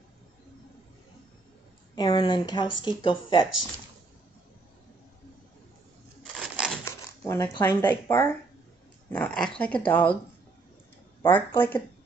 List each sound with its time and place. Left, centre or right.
2.0 s speech: centre
6.4 s a sound: centre
6.8 s speech: centre
11.2 s speech: centre